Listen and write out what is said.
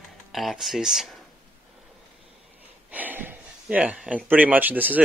axis. Yeah, and pretty much this is it.